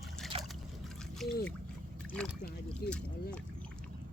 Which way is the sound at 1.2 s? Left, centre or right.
Centre.